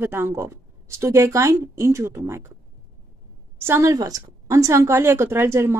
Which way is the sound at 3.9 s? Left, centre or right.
Right.